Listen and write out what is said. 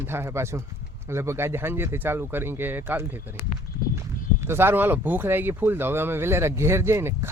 થાય પાછું લગભગ આજે સાંજેથી ચાલુ કરી કે કાલથી કરી. તો સારું, હાલો, ભૂખ લાગી ફૂલ, તો હવે અમે વેલેરા ઘેર જઈને.